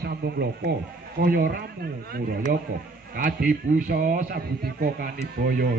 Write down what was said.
Sambung loko kaya ramu murayaka kadibusa sabudika kanibaya.